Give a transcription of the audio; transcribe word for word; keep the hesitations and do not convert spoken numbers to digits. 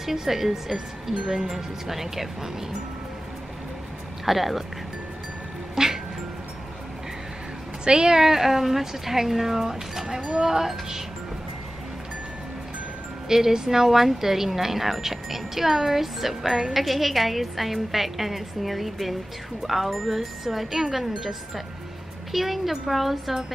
Feels like it's as even as it's gonna get for me. How do I look? So yeah, um, what's the time now? It's got my watch. It is now one thirty-nine. I will check in two hours, so bye. Okay, hey guys, I am back and it's nearly been two hours, so I think I'm gonna just start peeling the brows off.